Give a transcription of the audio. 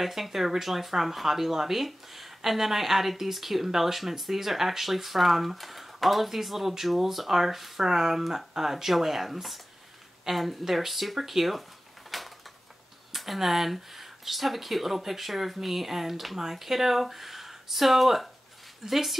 I think they're originally from Hobby Lobby. And then I added these cute embellishments. These are actually from, all of these little jewels are from Joann's, and they're super cute. And then I just have a cute little picture of me and my kiddo. So this